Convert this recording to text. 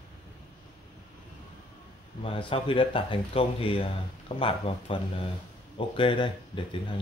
Và sau khi đã tải thành công thì các bạn vào phần OK đây để tiến hành.